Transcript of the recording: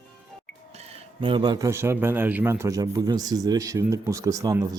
Merhaba arkadaşlar, ben Ercüment Hoca. Bugün sizlere şirinlik muskasını anlatacağım.